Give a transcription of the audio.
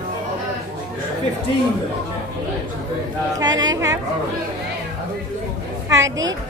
15. Can I have? I did.